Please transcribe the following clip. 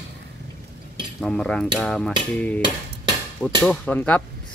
Nomor rangka masih utuh lengkap.